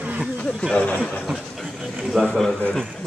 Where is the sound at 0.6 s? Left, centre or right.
Centre.